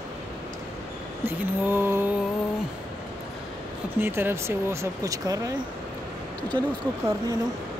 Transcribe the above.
लेकिन वो अपनी तरफ से वो सब कुछ कर रहा है, तो चलो उसको करने दो।